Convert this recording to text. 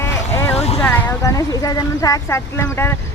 એવું જ ગણાય. ગણેશ વિસર્જનનું થાય 7 કિલોમીટર.